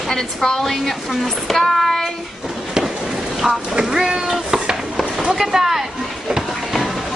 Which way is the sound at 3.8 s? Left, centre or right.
Centre.